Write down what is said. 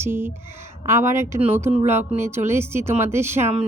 আবার একটা নতুন ব্লগ নিয়ে চলে এসেছি তোমাদের সামনে।